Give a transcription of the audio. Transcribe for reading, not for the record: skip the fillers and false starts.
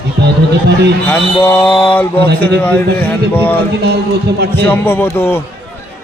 বিপদ হতে পারে। হ্যান্ডবল, বক্সের বাইরে হ্যান্ডবল। কাঞ্জিলাল রয়েছে মাঠে। সম্ভবত।